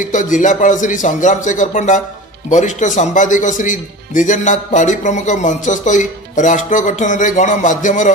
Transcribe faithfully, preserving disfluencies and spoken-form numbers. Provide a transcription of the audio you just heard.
ଜିଲ୍ଲାପାଳ ଶ୍ରୀ ସଂଗ୍ରାମ ଶେଖର ପଣ୍ଡା, ବରିଷ୍ଠ ସାମ୍ବାଦିକ ଶ୍ରୀ ଦ୍ୱିଜେନ୍ଦ୍ରନାଥ ପାଢ଼ୀ ପ୍ରମୁଖ ମଞ୍ଚସ୍ଥ ହୋଇ ରାଷ୍ଟ୍ର ଗଠନରେ ଗଣମାଧ୍ୟମର।